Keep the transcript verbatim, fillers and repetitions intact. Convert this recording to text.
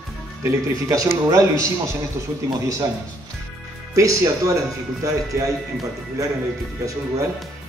De electrificación rural lo hicimos en estos últimos diez años. Pese a todas las dificultades que hay, en particular en la electrificación rural,